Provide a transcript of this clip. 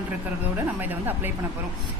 இருக்கிறதோட நம்ம இதை வந்து அப்ளை பண்ண போகிறோம்.